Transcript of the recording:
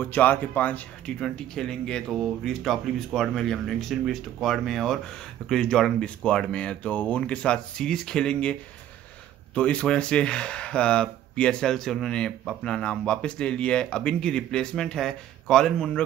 वो 4 के 5 T20 खेलेंगे। तो रीस टॉपली भी स्क्वाड में, लियाम लिविंगस्टन भी स्क्वाड में है और क्रिस जॉर्डन भी स्क्वाड में है, तो वो उनके साथ सीरीज़ खेलेंगे। तो इस वजह से PSL से उन्होंने अपना नाम वापस ले लिया है। अब इनकी रिप्लेसमेंट है कॉलिन मुनरो।